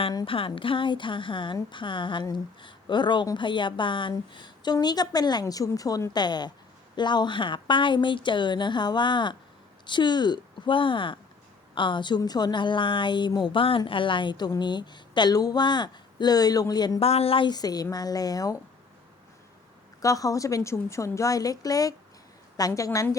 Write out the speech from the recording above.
ผ่านค่ายทหารผ่านโรงพยาบาล ตรงนี้ก็เป็นแหล่งชุมชนแต่ เราหาป้ายไม่เจอนะคะว่า ชื่อว่า ชุมชนอะไรหมู่บ้านอะไรตรงนี้ แต่รู้ว่าเลยโรงเรียนบ้านไร่เสมาแล้ว ก็เขาจะเป็นชุมชนย่อยเล็กๆ หลังจากนั้น